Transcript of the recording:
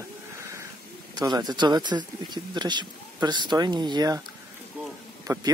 Туалети. Туалети, які, до речі, пристойні є. Папір.